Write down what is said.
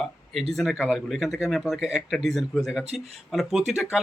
এই ডিজাইনের কালারগুলো এখান থেকে আমি আপনাদেরকে একটা ডিজাইন খুলে দেখাচ্ছি। মানে প্রতিটা।